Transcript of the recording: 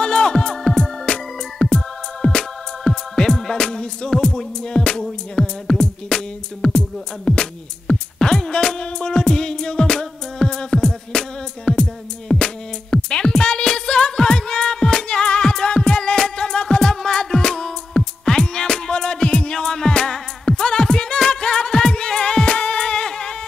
Bɛnbali so bonya bonya don kelen tumakolo ami an k'an bolo di ɲɔgɔn ma farafinna ka taa ɲɛ. Bɛnbali so bonya bonya don kelen tɔmɔkolo madu an y'an bolo di ɲɔgɔn ma farafinna ka taa ɲɛ.